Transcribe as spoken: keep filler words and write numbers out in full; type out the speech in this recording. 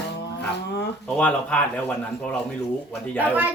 นะครับ เพราะว่าเราพลาดแล้ววันนั้นเพราะเราไม่รู้วันที่ย้าย แต่ว่า